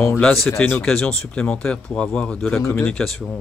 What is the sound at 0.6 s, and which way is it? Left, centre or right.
A man's voice, centre.